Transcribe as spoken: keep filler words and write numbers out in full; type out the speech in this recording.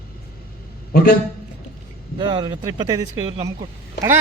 Okay. ಅವ್ರ ಹತ್ರ ಇಪ್ಪತ್ತೈದು ಇಸ್ಕೊ, ಇವ್ರು ನಮ್ಗೆ ಕೊಟ್ಟು ಅಣ್ಣ.